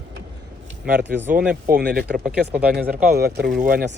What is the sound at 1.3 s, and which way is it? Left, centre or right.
Speech, right.